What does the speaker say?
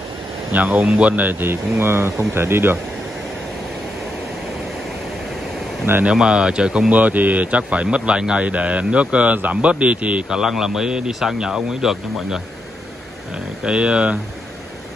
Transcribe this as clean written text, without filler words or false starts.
Nhà ông Buôn này thì cũng không thể đi được. Này nếu mà trời không mưa thì chắc phải mất vài ngày để nước giảm bớt đi thì khả năng là mới đi sang nhà ông ấy được nha mọi người. Cái.